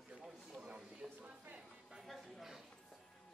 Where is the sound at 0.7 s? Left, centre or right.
Centre.